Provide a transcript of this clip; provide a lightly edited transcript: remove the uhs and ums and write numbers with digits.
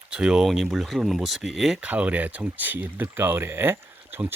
조용히 물 흐르는 모습이 가을의 정취, 늦가을의 정취.